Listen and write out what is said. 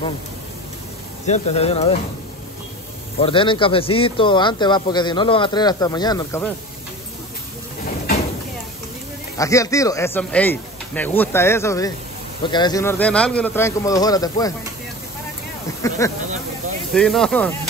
Siéntese de una vez. Ordenen cafecito antes, va, porque si no lo van a traer hasta mañana el café. Aquí al tiro. Eso, ey, me gusta eso, sí. Porque a veces uno ordena algo y lo traen como 2 horas después. Sí, no.